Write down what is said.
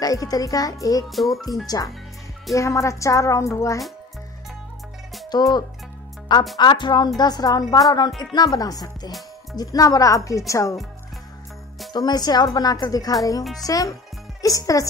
का एक ही तरीका है, 1 2 3 4। ये हमारा 4 राउंड हुआ है। तो आप 8 round, 10 round, 12 round इतना बना सकते हैं, जितना बड़ा आपकी इच्छा हो। तो मैं इसे और बनाकर दिखा रही हूँ। सेम इस तरह से।